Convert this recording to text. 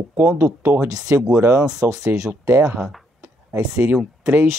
O condutor de segurança, ou seja, o terra, aí seriam 3